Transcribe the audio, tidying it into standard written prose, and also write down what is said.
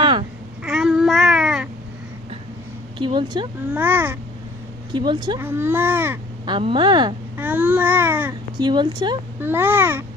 আম্মা। কি বলছো? মা। কি বলছো? আম্মা। আম্মা। আম্মা। কি বলছো? মা।